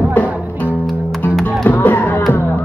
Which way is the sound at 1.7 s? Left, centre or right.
Left.